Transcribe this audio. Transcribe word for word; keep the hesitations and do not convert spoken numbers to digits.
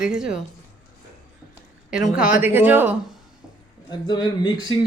দেখেছো এরকম খাওয়া দেখেছো? একদম এর মিক্সিং।